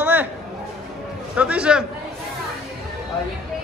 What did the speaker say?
Dat is hem!